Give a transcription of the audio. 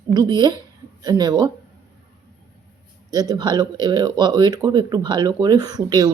ডুবিয়ে নেব, যাতে ভালো। এবার ওয়েট করবো একটু ভালো করে ফুটে।